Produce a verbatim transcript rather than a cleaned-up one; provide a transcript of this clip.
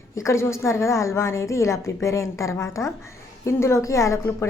ఇక్కడ చూస్తున్నారు కదా, హల్వా అనేది ఇలా ప్రిపేర్ అయిన తర్వాత ఇందులోకి యాలకుల పొడి.